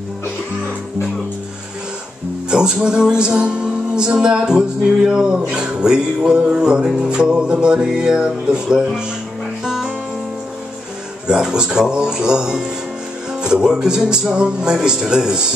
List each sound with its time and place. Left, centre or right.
2.5 s music: centre
11.2 s music: centre